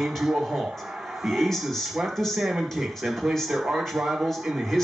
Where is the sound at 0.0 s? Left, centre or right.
Centre.